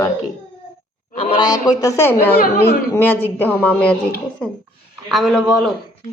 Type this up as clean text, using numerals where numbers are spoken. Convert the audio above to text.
আর কি। আমার আয়া কইতাছে ম্যাজিক দেখো মা, ম্যাজিক দেখছেন? আমি হলো বলো।